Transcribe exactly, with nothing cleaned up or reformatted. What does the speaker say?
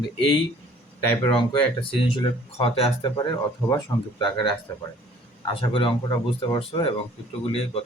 এই টাইপের অঙ্ক একটা সৃজনশীলের খতে আসতে পারে অথবা সংক্ষিপ্ত আকারে আসতে পারে। আশা করি অঙ্কটা বুঝতে পারছো এবং সূত্রগুলি।